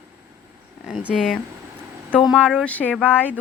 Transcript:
যে তোমারও সেবায়।